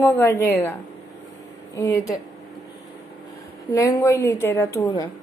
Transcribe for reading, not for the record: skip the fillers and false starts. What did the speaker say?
Gallega. Lengua y literatura.